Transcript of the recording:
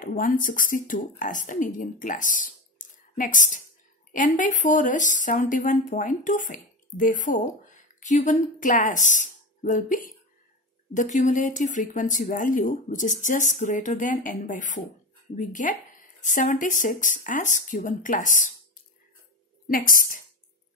162 as the median class. Next, n by 4 is 71.25. Therefore, Q1 class will be the cumulative frequency value, which is just greater than n by 4. We get 76 as Q1 class. Next,